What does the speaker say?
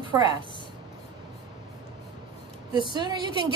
Press. The sooner you can get